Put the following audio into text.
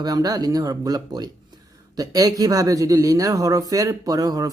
আমরা লিনের হরফগুলো পড়ি। তো একইভাবে যদি লিনের হরফের পরের হরফ।